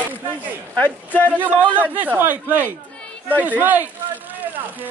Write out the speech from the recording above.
And you all look this way, please? Excuse me.